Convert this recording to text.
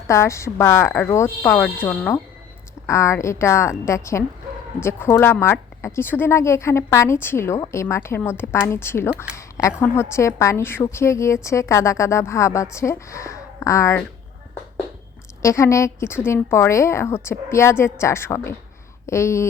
বাতাস বা রোদ পাওয়ার জন্য। আর এটা দেখেন যে খোলা মাঠ, কিছুদিন আগে এখানে পানি ছিল, এই মাঠের মধ্যে পানি ছিল, এখন হচ্ছে পানি শুকিয়ে গিয়েছে, কাদা কাদা ভাব আছে। আর এখানে কিছুদিন পরে হচ্ছে পেঁয়াজের চাষ হবে। এই।